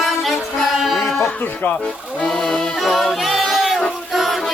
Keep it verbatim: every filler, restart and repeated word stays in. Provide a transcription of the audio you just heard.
I powtórka. Utonie, utonie.